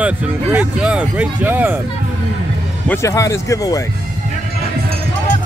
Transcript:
And great job, great job. What's your hottest giveaway?